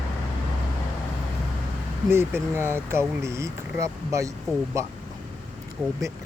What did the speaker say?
นี่เป็นงาเกาหลีครับใบโอบะ โอเบะ